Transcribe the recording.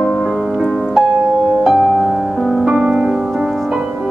(no speech)